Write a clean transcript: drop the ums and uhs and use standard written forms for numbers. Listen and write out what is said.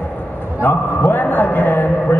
No? When again,